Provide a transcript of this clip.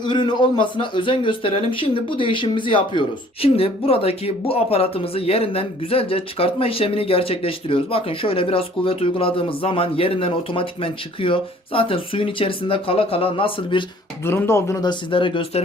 Ürünü olmasına özen gösterelim. Şimdi bu değişimimizi yapıyoruz. Şimdi buradaki bu aparatımızı yerinden güzelce çıkartma işlemini gerçekleştiriyoruz. Bakın şöyle biraz kuvvet uyguladığımız zaman yerinden otomatikmen çıkıyor. Zaten suyun içerisinde kala kala nasıl bir durumda olduğunu da sizlere göstermek.